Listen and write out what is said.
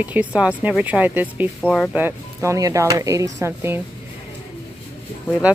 Barbecue sauce, never tried this before, but it's only $1.80 something. We love.